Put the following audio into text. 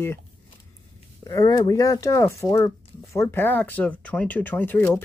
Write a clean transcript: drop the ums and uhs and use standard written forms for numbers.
All right, we got four packs of 22-23 OPC.